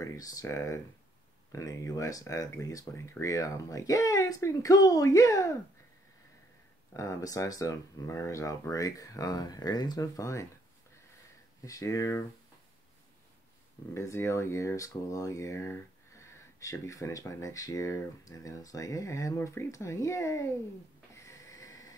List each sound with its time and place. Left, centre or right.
0.0 s speech: centre
6.9 s speech: centre
11.6 s speech: centre
13.9 s speech: centre
21.1 s a sound: centre